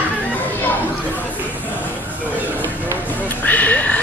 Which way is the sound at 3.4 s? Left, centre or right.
Left.